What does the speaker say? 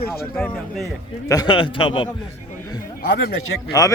Abi benim yanımda iyi. Tamam. Abimle çekmiyor. Abi.